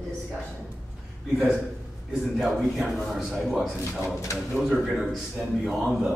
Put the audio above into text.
Discussion. Because isn't that, we can't run our sidewalks until, those are gonna extend beyond the.